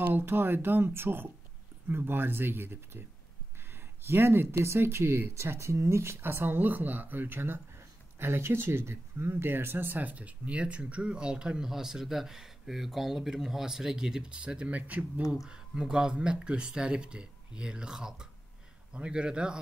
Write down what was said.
6 aydan çox mübarizə gedibdir. Yəni desə ki, çətinlik asanlıqla ölkəni ələ keçirdib, deyərsən səhvdir. Niyə? Çünki 6 ay mühasirədə qanlı bir mühasirə gedibdirsə, demək ki, bu müqavimət göstəribdir yerli xalq. Ona görə də.